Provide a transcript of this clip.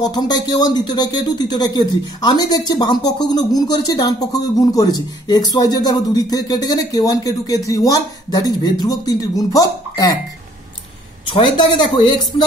প্রথমটায় K1, দ্বিতীয়টায় K2, তৃতীয়টায় K3। আমি দেখছি বাম পক্ষগুলো গুণ করেছি, ডান পক্ষকে গুণ করেছি। X Y Z দেখো দুদিক থেকে কেটে গেলে K1 K2 K3 1, that is ভেদ ধ্রুবক তিনটির গুণফল 1। ছয়ের দাগে দেখো এক্স।